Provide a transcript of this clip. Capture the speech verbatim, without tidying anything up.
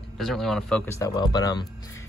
Doesn't really want to focus that well, but um,